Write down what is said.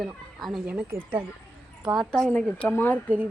ஆனால் எனக்கு எட்டாது. பார்த்தா எனக்கு எட்டுற மாதிரி தெரியுது.